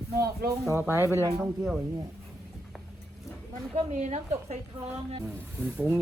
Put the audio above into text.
หมอกลง ต่อไปเป็นแหล่งท่องเที่ยวอย่างเงี้ย มันก็มีน้ำตกไซทองไง คุณปุ้ง